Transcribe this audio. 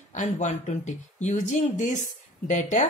and 120. Using this data,